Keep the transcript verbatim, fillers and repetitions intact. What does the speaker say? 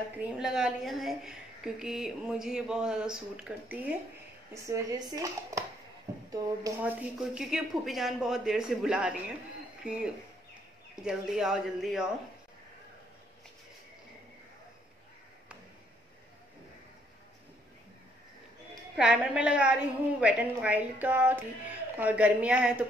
Cream लगा लिया है क्योंकि मुझे ये बहुत ज़्यादा सूट करती है, इस वजह से। तो बहुत ही कोई, क्योंकि फूफी जान बहुत देर से बुला रही हैं कि जल्दी आओ जल्दी आओ। प्राइमर मैं लगा रही हूँ wait and wild का, और गर्मियाँ हैं तो।